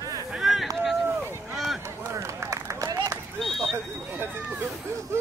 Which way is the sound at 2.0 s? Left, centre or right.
Right.